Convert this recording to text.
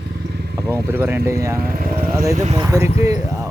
അപ്പോൾ മൂപ്പര് പറയുന്നുണ്ട്, ഞാൻ അതായത് മൂപ്പർക്ക്.